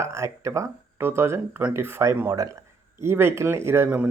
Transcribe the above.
Activa 2025 model. ఈ వెహికల్ని ఈరోజు మేము.